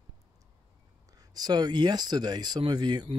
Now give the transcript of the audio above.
So yesterday, some of you